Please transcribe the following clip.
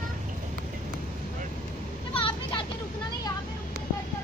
वहाँ पे जाके रुकना नहीं, यहाँ पे रुकना।